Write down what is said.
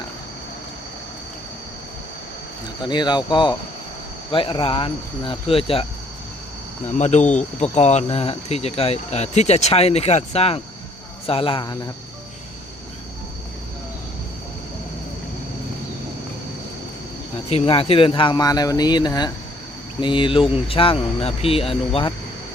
นะตอนนี้เราก็ แวะร้านนะเพื่อจะ นะมาดูอุปกรณ์นะฮะที่จะใช้ในการสร้าง ศาลานะครับ นะทีมงานที่เดินทางมาในวันนี้นะฮะ มีลุงช่างนะพี่อนุวัฒน์